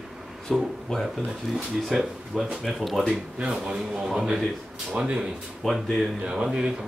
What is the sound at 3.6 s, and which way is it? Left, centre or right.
Speech, right.